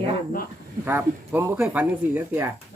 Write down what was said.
ครับ ผมบ่เคยฝันจังซี่จักเที่ย